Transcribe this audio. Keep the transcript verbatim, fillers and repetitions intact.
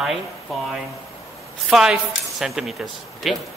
nine point five centimeters. Okay. Yep.